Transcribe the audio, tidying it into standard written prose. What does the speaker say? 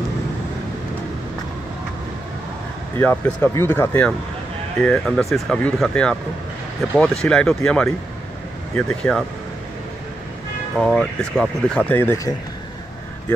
ये आपको इसका व्यू दिखाते हैं हम, ये अंदर से इसका व्यू दिखाते हैं आपको। ये बहुत अच्छी लाइट होती है हमारी, ये देखिए आप। और इसको आपको दिखाते हैं, ये देखें, ये।